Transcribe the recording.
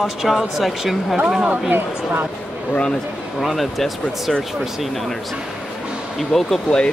Lost child section, how can I help you? We're on a desperate search for SeaNanners. He woke up late.